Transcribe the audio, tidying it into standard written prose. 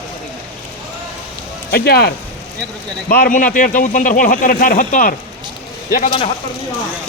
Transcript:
11, 12, મુના, 13, 14, 15, 16, 17, 18, 17, 1017.